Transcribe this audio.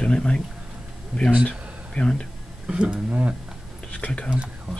On it, mate. Behind. Behind. And that. Just click on.